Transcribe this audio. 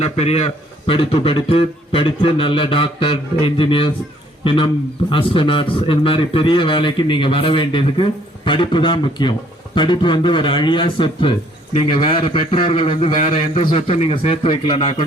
பெரிய படிப்பு படித்து நல்ல டாக்டர், இன்ஜினியர்ஸ், இன்னும் அஸ்ட்ரோனாட்ஸ், இந்த மாதிரி பெரிய வேலைக்கு நீங்க வர வேண்டியதுக்கு படிப்பு தான் முக்கியம். படிப்பு வந்து ஒரு அழியா சொத்து. நீங்க வேற பெற்றோர்கள் வந்து வேற எந்த சொத்தும் நீங்க சேர்த்து வைக்கலனா கூட.